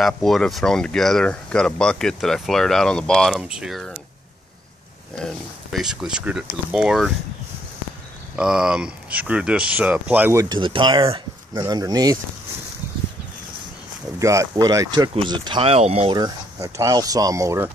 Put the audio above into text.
Wood I've thrown together. Got a bucket that I flared out on the bottoms here and basically screwed it to the board. Screwed this plywood to the tire, and then underneath I've got what I took was a tile motor, a tile saw motor.